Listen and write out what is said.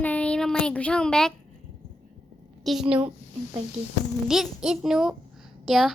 ในเรามาอยู่ช่องแบ็ก ดิสนูไปดิ this is นูเดี๋ยว